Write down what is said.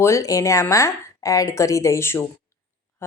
એને આમાં એડ કરી દઈશું.